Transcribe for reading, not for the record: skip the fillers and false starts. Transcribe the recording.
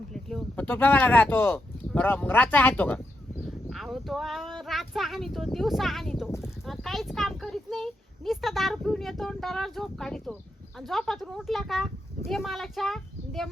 Complete लिहून. पण तो मला राहतो मग रातचा आहे तो का? अहो, तो रातचा हानितो, दिवसा हानितो, काहीच काम करीत नाही. नुसता दारू पिऊन येतो आणि डरार झोप काढितो आणि झोपातून उठला का, दे मला चहा दे.